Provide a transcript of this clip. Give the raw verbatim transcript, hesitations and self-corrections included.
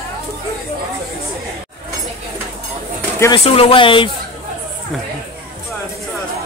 Give us all a wave.